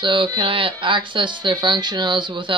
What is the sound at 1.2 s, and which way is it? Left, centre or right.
Speech, right.